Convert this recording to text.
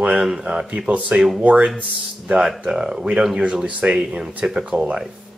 When people say words that we don't usually say in typical life.